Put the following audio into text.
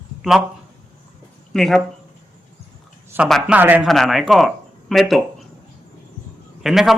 ล็อก นี่ครับ สะบัดหน้าแรงขนาดไหนก็ไม่ตก เห็นไหมครับ